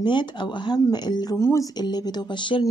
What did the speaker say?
أو أهم الرموز اللي بتبشرنا.